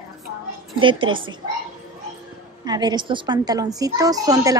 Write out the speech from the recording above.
De 13. A ver, estos pantaloncitos son de la